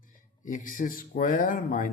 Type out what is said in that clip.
X square minus.